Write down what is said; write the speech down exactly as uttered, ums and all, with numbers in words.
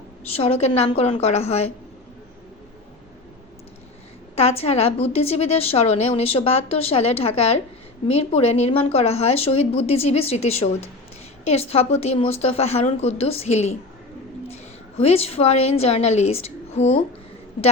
সড়কের নামকরণ করা হয়। তাছাড়া বুদ্ধিজীবীদের স্মরণে উনিশশো বাহাত্তর সালে ঢাকার মিরপুরে নির্মাণ করা হয় শহীদ বুদ্ধিজীবী স্মৃতিসৌধ। এর স্থপতি Mostafa Harun Kuddus Hili. Which foreign journalist who